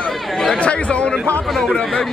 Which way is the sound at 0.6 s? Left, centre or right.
Left.